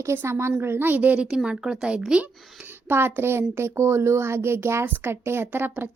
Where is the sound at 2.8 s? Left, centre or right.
Right.